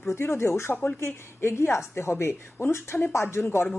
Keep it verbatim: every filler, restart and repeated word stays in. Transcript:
প্রতিরোধেও সকলকে এগিয়ে আসতে হবে। অনুষ্ঠানে পাঁচজন গর্ভ।